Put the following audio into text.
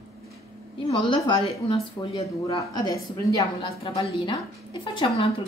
in modo da fare una sfogliatura. Adesso prendiamo l'altra pallina e facciamo un altro